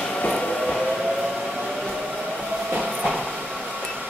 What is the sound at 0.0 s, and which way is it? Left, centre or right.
Train, centre.